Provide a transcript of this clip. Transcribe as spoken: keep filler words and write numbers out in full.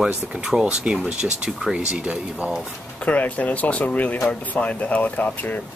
The control scheme was just too crazy to evolve. Correct, and it's also really hard to find a helicopter.